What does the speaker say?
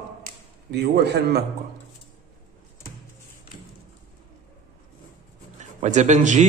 اللي هو بحال ما هكا. ودابا نجي.